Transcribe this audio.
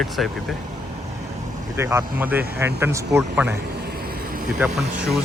आहे तिथे. इथे आतमध्ये अँटन स्पोर्ट पण आहे, तिथे आपण शूज.